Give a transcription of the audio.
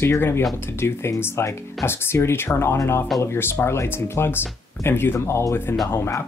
So you're going to be able to do things like ask Siri to turn on and off all of your smart lights and plugs and view them all within the Home app.